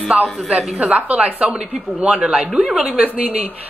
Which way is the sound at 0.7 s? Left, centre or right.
Right.